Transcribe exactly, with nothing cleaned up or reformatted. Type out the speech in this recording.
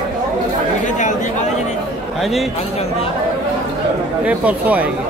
Video चलती है काहदे च ने? हाँ जी, चलती है। ये परसों आएगी।